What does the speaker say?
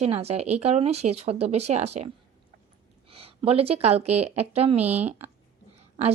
না যায়, এই কারণে সে ছদ্মবেশে আসে। বলে যে কালকে একটা মেয়ে।